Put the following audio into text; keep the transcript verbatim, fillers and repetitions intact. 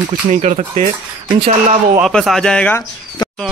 कुछ नहीं कर सकते, इंशाल्लाह वो वापस आ जाएगा। तो।